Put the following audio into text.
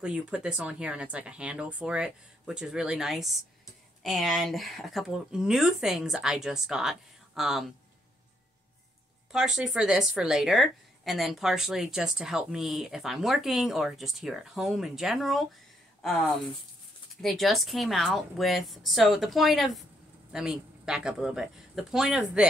You put this on here and it's like a handle for it, which is really nice. And a couple new things I just got, partially for this for later, and then partially just to help me if I'm working or just here at home in general. They just came out with, so the point of, let me back up a little bit. The point of this